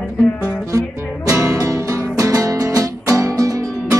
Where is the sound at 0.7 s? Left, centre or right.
Right.